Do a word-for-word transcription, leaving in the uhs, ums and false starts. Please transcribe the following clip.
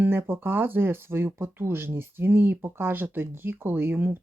Не показує свою потужність, він її покаже тоді, коли йому.